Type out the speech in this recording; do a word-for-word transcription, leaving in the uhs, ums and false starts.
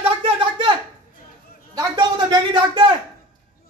ডাক দে, ডাক দে, ডাক দে, আমাদের বেনি ডাক দে।